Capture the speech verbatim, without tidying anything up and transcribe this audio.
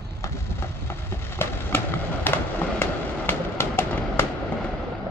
(no speech)